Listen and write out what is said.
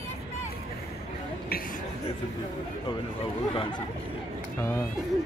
हाँ।